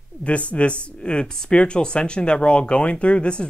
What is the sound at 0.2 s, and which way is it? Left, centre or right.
Speech, left.